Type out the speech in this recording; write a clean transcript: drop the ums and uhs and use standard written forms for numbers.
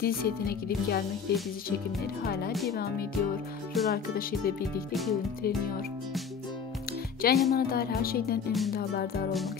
Dizi setine gidip gelmekte, dizi çekimleri hala devam ediyor. Rol arkadaşıyla birlikte görüntüleniyor. Can Yaman'a dair her şeyden en önde haberdar olmak